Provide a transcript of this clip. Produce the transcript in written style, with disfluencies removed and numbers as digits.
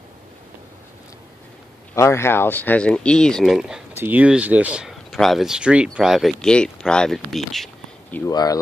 Our house has an easement to use this private street, private gate, private beach. You are